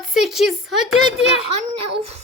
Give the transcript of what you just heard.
8. Hadi hadi. Anne of.